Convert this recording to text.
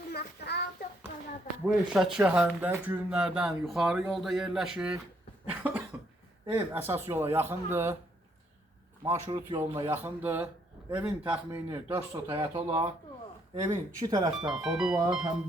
Bu ev Şəki şəhərində Güyümlərdən yuxarı yolda yerləşir. Ev əsas yola yaxındır. Marşrut yoluna yaxındır. Evin təxmini 4 sot həyəti olar. Evin iki tərəfdən xodu var. Həm.